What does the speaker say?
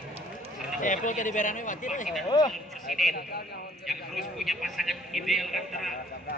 Epul tadi berane mati. Dan calon presiden yang harus punya pasangan ideal antara.